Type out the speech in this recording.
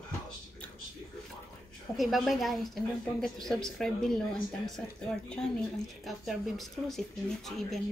Okay, bye-bye guys. And don't forget to subscribe below and thumbs up to our channel and check out our exclusive in each.